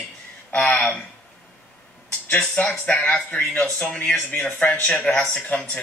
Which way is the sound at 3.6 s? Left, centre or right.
Left.